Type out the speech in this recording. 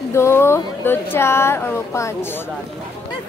2 2 4 और वो 5।